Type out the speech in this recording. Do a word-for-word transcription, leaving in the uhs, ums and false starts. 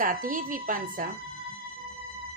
सातही द्वीपांचा.